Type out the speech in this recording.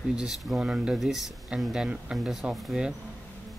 You just go on under this and then under software.